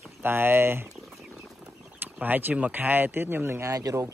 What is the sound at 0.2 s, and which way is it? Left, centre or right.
Speech, right.